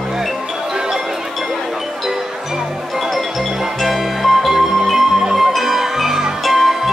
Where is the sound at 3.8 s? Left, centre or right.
Centre.